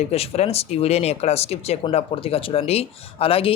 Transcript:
Request friends, ఈ వీడియోని ఎక్కడ స్కిప్ చేయకుండా పూర్తిగా చూడండి. అలాగే.